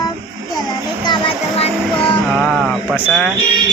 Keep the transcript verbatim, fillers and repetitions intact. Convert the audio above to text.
Calorie ખાવા જવાનું. હા, પછી?